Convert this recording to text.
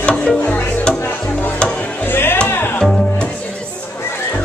Yeah!